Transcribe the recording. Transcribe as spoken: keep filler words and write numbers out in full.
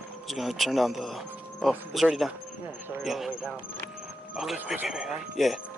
Just gonna turn down the. Oh, it's already down. Yeah. Yeah, it's already all the way down. Okay, okay, okay. Yeah.